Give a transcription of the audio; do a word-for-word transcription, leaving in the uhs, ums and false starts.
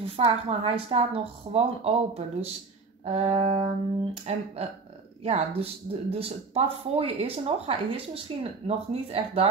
Vaag, maar hij staat nog gewoon open. Dus, um, en, uh, ja, dus, dus het pad voor je is er nog. Hij is misschien nog niet echt duidelijk.